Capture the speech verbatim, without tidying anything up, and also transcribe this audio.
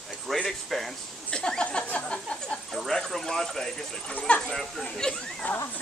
At great expense, direct from Las Vegas. They flew in this afternoon.